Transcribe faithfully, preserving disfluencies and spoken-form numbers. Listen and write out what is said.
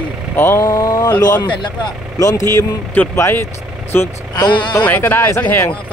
อ๋อรวม เสร็จแล้วก็ รวมทีมจุดไว้ส่วนตรงตรงไหนก็ได้สักแห่ง